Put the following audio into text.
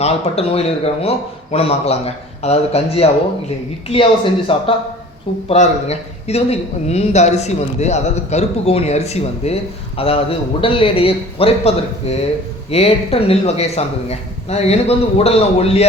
நாள்பட்ட நோயில் இருக்கிறவங்களும் குணமாக்கலாங்க. அதாவது கஞ்சியாவோ இல்லை இட்லியாவோ செஞ்சு சாப்பிட்டா சூப்பராக இருக்குதுங்க. இது வந்து இந்த அரிசி வந்து, அதாவது கருப்பு கவுனி அரிசி வந்து, அதாவது உடல் எடையை குறைப்பதற்கு ஏற்ற நெல் வகையை சார்ந்ததுங்க. எனக்கு வந்து உடல் ஒல்லியாக.